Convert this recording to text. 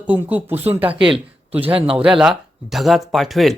कुंकू पुसून टाकेल, तुझ्या नवऱ्याला ढगात पाठवेल.